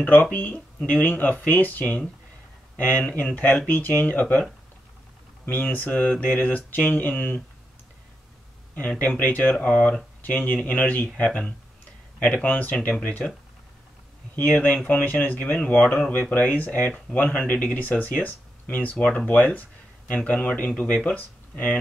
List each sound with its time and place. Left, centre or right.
0.0 s speech: left
8.7 s speech: left
14.3 s speech: left